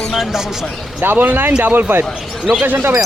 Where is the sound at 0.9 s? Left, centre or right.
Right.